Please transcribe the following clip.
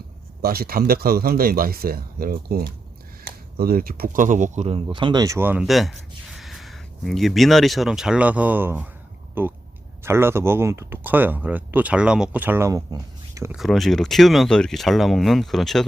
맛이 담백하고 상당히 맛있어요. 그래갖고 저도 이렇게 볶아서 먹고 그러는 거 상당히 좋아하는데, 이게 미나리처럼 잘라서 또 잘라서 먹으면 또 커요. 그래서 또 잘라 먹고 잘라 먹고 그런 식으로 키우면서 이렇게 잘라 먹는 그런 채소.